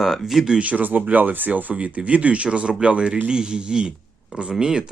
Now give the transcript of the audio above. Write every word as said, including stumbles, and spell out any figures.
Відаючі розробляли всі алфавіти, відаючі розробляли релігії. Розумієте?